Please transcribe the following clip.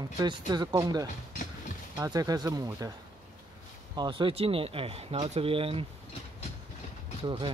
这是公的，然后这颗是母的，哦，所以今年哎，然后这边这个可以。